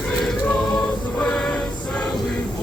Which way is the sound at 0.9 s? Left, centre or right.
Centre.